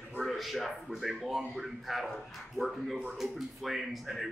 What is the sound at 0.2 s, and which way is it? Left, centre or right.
Speech, centre.